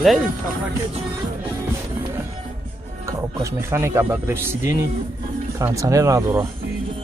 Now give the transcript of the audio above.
Коробкаш механик, обогрев сидений, кондиционер надора.